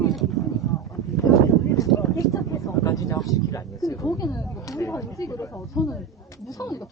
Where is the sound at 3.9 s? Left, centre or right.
Left.